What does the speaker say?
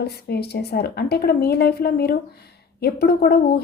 Face చేశారు. అంటే ఇక్కడ మీ లైఫ్లో మీరు ఎప్పుడు కూడా.